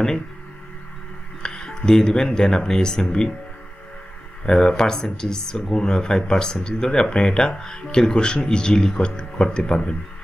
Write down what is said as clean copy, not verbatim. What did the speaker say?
দিয়ে দিবেন। দেন আপনি এসএমবি পার্সেন্টেজ গুণ 5% ধরে আপনি এটা ক্যালকুলেশন ইজিলি করতে পারবেন।